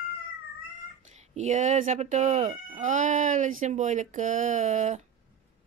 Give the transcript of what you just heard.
Ya, siapa tu? Oh, Malaysian boy leka.